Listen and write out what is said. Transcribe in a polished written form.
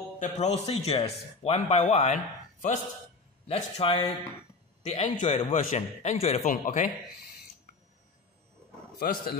The procedures one by one. First, let's try the Android version, Android phone, okay? First,